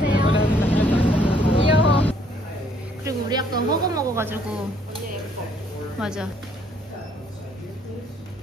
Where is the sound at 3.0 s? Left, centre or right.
Centre.